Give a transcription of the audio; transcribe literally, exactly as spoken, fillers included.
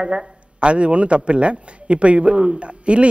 அது ஒன்றும் தப்பில்லை. இப்போ இவ இல்லை.